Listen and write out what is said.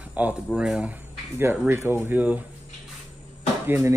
Off the ground. You got Rick over here getting it.